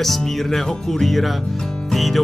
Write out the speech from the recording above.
Vesmírného kurýra. Výjdou.